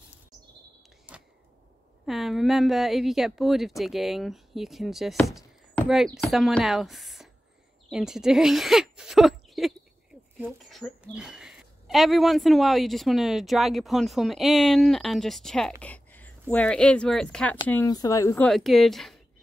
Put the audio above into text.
And remember, if you get bored of digging, you can just rope someone else into doing it for you. Guilt trip them. Every once in a while, you just want to drag your PondFormer in and just check where it is, where it's catching. So like we've got a good